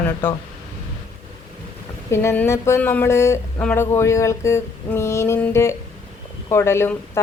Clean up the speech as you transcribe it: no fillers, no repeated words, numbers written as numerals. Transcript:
കേട്ടോ. പിന്നെ ഇന്നിപ്പം നമ്മൾ നമ്മുടെ കോഴികൾക്ക് മീനിന്റെ കുടലും.